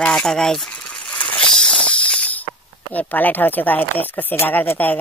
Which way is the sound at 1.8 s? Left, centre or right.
Left.